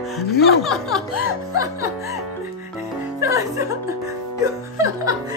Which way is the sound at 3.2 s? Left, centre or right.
Centre.